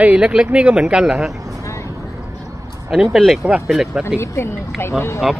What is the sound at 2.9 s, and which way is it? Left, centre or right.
Speech, centre.